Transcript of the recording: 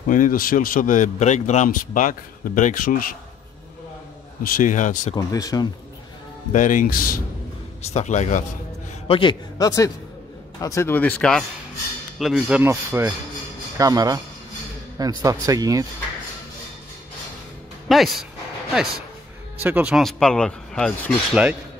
We need to see also the brake drums back, the brake shoes, to see how it's the condition, bearings, stuff like that. Okay, that's it. That's it with this car. Let me turn off the camera and start checking it. Nice, nice. Check also one spark how it looks like.